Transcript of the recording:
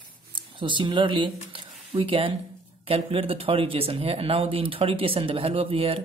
So similarly we can calculate the third iteration here. And now in third iteration the value of here.